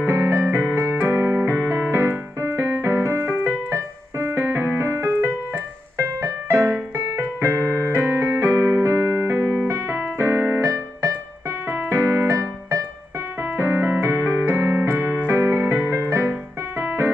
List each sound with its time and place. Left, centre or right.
0.0 s music: right
0.9 s keyboard: right
1.9 s music: right
2.4 s music: right
6.5 s music: right
7.9 s electric piano: right
9.3 s keyboard: right
11.7 s keyboard: right
13.6 s music: right
13.8 s music: right
14.5 s keyboard: right